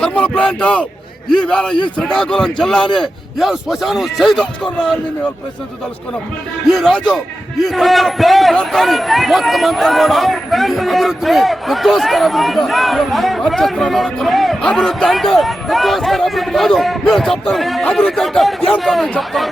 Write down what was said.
Thermal plant ఈ వేళ ఈ శ్రీకాకుళం జిల్లాని ఏ శ్మశానం చేయదలుచుకున్నారని మేము ప్రశ్నించదలుచుకున్నాం. ఈ రోజు ఈ థర్మల్ ప్లాంట్ పేరుతోని మొత్తం అంతా కూడా ఈ అభివృద్ధిని విధ్వంసకర అభివృద్ధిగా మార్చేస్తున్నారని అడుగుతున్నాం. అభివృద్ధి అంటే విధ్వంసకర అభివృద్ధి కాదు, మేము చెప్తాం. అభివృద్ధి అంటే ఏమిటో మేము చెప్తాం.